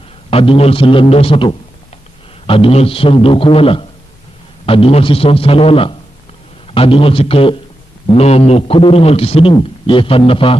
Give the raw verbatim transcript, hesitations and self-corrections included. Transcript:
Adiŋol si londo soto, adiŋol si son dokuwo la, adiŋol si son salo la, adiŋol si ke no mo kuɗuriŋol ti siniŋ ye fan nafa.